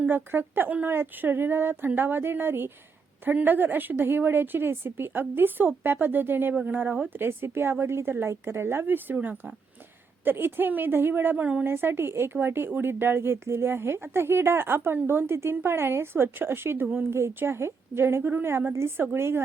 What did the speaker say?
रखरखत्या उन्हाळ्यात शरीराला थंडावा देणारी थंडगर अशी दहीवड्याची रेसिपी अगदी सोप्या पद्धतीने बघणार आहोत. रेसिपी आवडली तर लाईक करायला विसरू नका. तर इथे मी दहीवडा बनवण्यासाठी एक वाटी उडीद डाळ घेतलेली आहे. आता ही डाळ आपण 2 ते 3 पाण्याने स्वच्छ अशी धुवून घ्यायची आहे, जेणेकरून यामधली सगळी घाण.